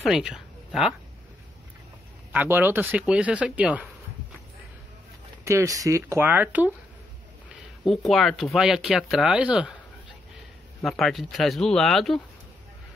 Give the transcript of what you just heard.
Frente, ó, tá? Agora outra sequência é essa aqui, ó. Terceiro, quarto. O quarto vai aqui atrás, ó. Na parte de trás do lado.